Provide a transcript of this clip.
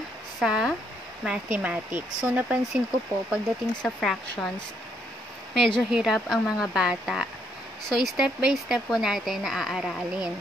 Sa mathematics. So, napansin ko po, pagdating sa fractions, medyo hirap ang mga bata. So, step by step po natin na aaralin.